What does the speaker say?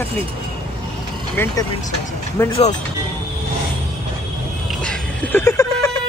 Chutney, mint sauce. Mint sauce.